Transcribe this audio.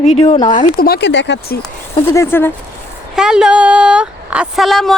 Video নাও, আমি তোমাকে দেখাচ্ছি, কিন্তু দেখছে না। হ্যালো, আসসালামু।